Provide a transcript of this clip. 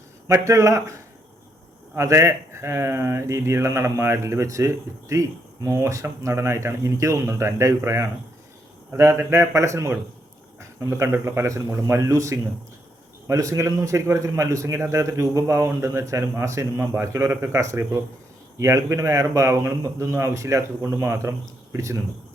മറ്റുള്ള അതേ രീതിയിലുള്ള നടന്മാരിൽ വെച്ച് ഇത്തിരി മോശം നടനായിട്ടാണ് എനിക്ക് തോന്നുന്നത്, എന്റെ അഭിപ്രായമാണ്. അദ്ദേഹത്തിന്റെ പല സിനിമകളും നമ്മൾ കണ്ടിട്ടുള്ള പല സിനിമകളും, മല്ലു സിംഗിലൊന്നും ശരിക്കും പറഞ്ഞാൽ മല്ലു സിംഗിൽ അദ്ദേഹത്തിന്റെ രൂപഭാവം ഉണ്ടെന്ന് വെച്ചാലും ആ സിനിമ ബാക്കിയുള്ളവരൊക്കെ കസറിയപ്പോൾ ഇയാൾക്ക് പിന്നെ വേറെ ഭാവങ്ങളും ഇതൊന്നും ആവശ്യമില്ലാത്തത് കൊണ്ട് മാത്രം പിടിച്ചു നിന്നു.